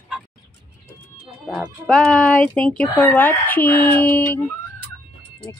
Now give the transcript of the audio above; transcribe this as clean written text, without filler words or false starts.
Bye-bye. Thank you for watching.